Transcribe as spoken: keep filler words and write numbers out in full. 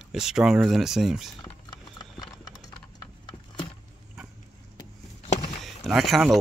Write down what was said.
It's stronger than it seems. And I kinda